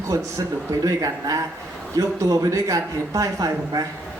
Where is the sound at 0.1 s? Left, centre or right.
Right.